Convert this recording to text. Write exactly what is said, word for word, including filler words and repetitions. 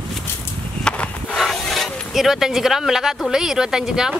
இருபத்தஞ்சு கிராம் மிளகாத்தூள், இருபத்தஞ்சு கிராம்.